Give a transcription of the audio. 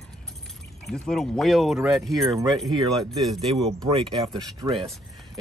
This little weld right here and right here like this, they will break after stress.